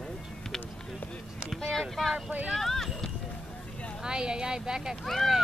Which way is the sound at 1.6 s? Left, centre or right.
Centre.